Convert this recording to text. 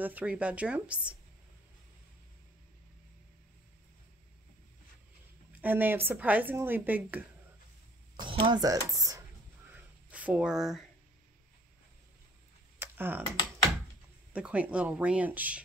The three bedrooms. And they have surprisingly big closets for the quaint little ranch.